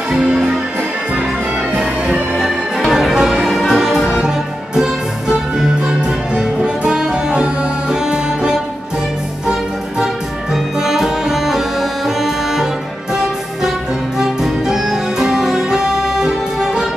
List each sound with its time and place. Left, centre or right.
0.1 s speech: centre
2.9 s music: centre
5.6 s music: centre
10.5 s music: centre
14.1 s music: centre